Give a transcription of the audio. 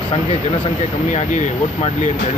ಜನಸಂಖ್ಯೆ ಕಮ್ಮಿಯಾಗಿ ವೋಟ್ ಮಾಡಲಿ ಅಂತ ಹೇಳಿ.